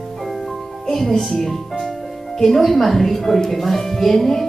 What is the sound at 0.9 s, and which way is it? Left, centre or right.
A woman's voice, centre.